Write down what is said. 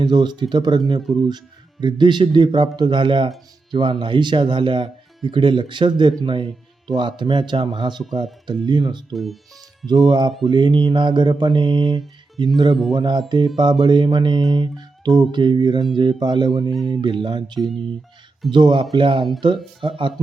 जो स्थितप्रज्ञ पुरुष रिद्धिसिद्धी प्राप्त झाल्या किंवा नाहीशा झाल्या इकडे लक्षच देत नाही, तो आत्म्याच्या महासुखात तल्लीन असतो. जो आपुलेनी नागरपणे इंद्रभुवनाते पाबळे म्हणे, तो केवी रंजे पालवणे भिल्लांचेनी. जो आपल्या.